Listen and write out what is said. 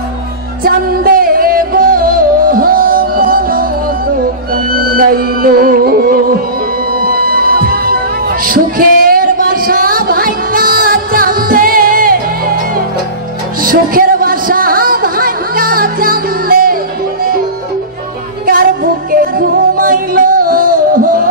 চান্দে গো মন তো কান্দাইল, সুখের বাসা ভাঙ্গা চান্দে, সুখের বাসা ভাঙ্গা চান্দে, কার বুকে ঘুমাইল।